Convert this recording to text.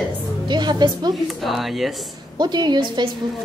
Do you have Facebook? Yes. What do you use Facebook?